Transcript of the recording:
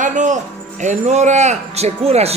Κάνω εν ώρα ξεκούρασης.